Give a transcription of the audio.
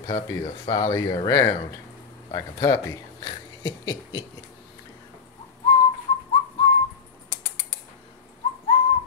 Puppy to follow you around like a puppy.